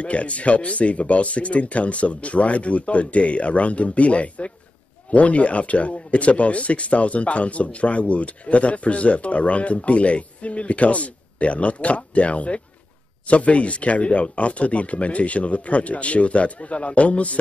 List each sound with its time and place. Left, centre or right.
0.0 s speech: left